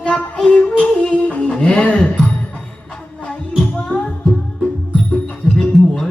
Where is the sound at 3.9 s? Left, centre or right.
Left.